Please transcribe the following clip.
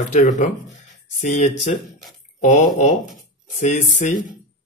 കിട്ടും. CHOO CC.